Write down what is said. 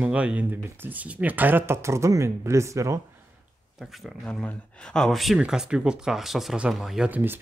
Мыңға енді мен Қайратта тұрдым, мен, білесіздер ғой. Так что нормально. А вообще мен Каспи Голдқа ақша сұрасам, маған ұят емес.